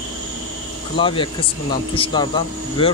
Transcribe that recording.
Klavye kısmından, tuşlardan Word.